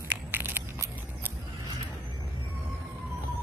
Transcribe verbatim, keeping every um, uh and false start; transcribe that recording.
(no speech)